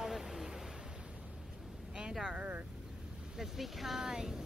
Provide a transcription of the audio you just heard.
All of you and our earth. Let's be kind.